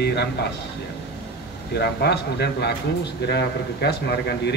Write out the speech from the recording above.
Dirampas, ya. Dirampas, kemudian pelaku segera bergegas melarikan diri.